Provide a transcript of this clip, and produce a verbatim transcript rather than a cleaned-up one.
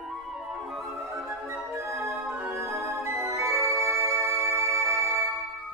(no speech)